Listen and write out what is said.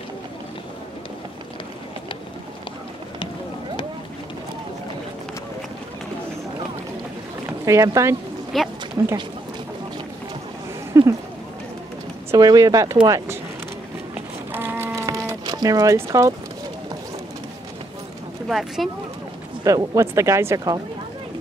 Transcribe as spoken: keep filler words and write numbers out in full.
Are you having fun? Yep. Okay. So what are we about to watch? Uh, Remember what it's called? Eruption. But what's the geyser called?